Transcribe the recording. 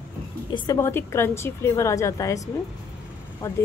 इससे बहुत ही crunchy flavour आ जाता है इसमें। और